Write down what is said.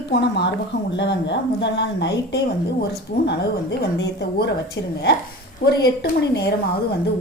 போன மார்பகம் உள்ளவங்க முதல் நாள் நைட்டே வந்து ஒரு ஸ்பூன் அளவு வந்து வெந்தயத்தை ஊற வச்சிருங்க. ஒரு 8 மணி நேரமாவது வந்து.